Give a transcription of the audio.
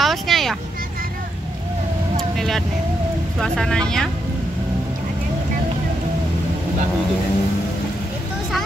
Sausnya ya. Nih lihat nih suasananya. Tahu itu ya. Itu.